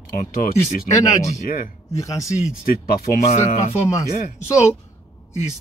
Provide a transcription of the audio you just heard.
Untouched his is number energy. one. Yeah. You can see it. Stage performance. Stage performance. Yeah. So he's